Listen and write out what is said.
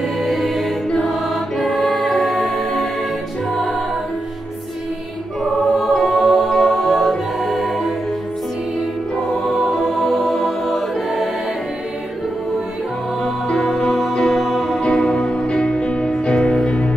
In the manger, sing.